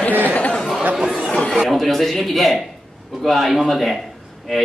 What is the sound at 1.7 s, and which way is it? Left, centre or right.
A man's voice, centre.